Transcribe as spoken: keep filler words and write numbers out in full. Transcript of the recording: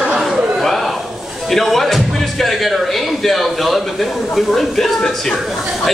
Wow. You know what? I think we just gotta get our aim down done, but then we're, we were in business here.